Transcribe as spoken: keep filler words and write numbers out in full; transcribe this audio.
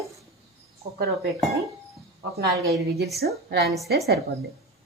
Cooker పెట్టుకుని ఒక నాలుగైదు విజిల్స్ రానిస్తే సరిపోద్ది.